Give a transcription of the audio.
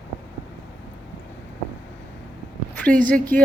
ফ্রিজে কি